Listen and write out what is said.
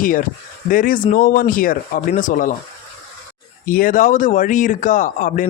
Here. There is no one here அப்படின்னு சொல்லலாம். ஏதாவது வழி இருக்கா அப்படின்னு.